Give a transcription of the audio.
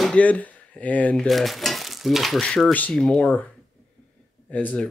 We did, and we will for sure see more as it